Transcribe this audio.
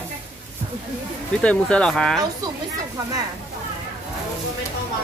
พี่เตยมูเซอร์เหรอคะ เอาสุกไม่สุกค่ะแม่